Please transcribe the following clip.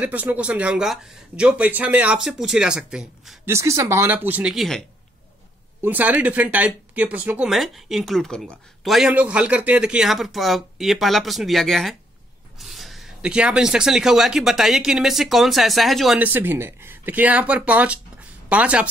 प्रश्नों को समझाऊंगा जो परीक्षा में आपसे पूछे जा सकते हैं, जिसकी संभावना पूछने की है, उन सारे डिफरेंट टाइप के प्रश्नों को मैं इंक्लूड करूंगा। तो आइए हम लोग हल करते हैं। देखिए यहां पर ये पहला प्रश्न दिया गया है। देखिए यहां पर इंस्ट्रक्शन लिखा हुआ है कि बताइए कि इनमें से कौन सा ऐसा है जो अन्य से भिन्न है। देखिए यहां पर पांच।